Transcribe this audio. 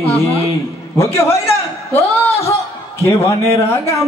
हो कि होइन? हो। के भनेर।